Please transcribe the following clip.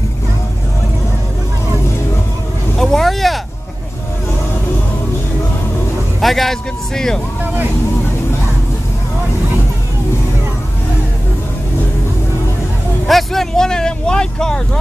How are ya? Hi guys, good to see you. That's them one of them white cars, right?